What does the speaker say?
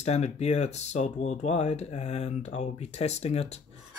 Standard beer, it's sold worldwide, and I will be testing it.